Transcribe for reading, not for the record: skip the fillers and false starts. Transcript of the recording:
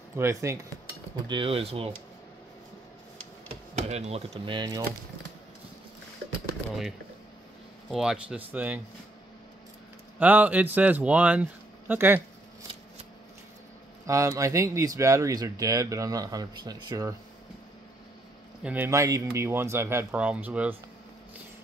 What I think we'll do is we'll go ahead and look at the manual while we watch this thing. Oh, it says 1. Okay. I think these batteries are dead, but I'm not 100% sure. And they might even be ones I've had problems with.